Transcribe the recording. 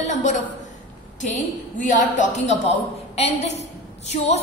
Number of thing we are talking about, and this shows.